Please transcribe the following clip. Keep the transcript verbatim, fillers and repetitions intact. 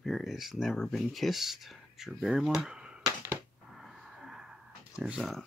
Here is Never Been Kissed, Drew Barrymore. There's a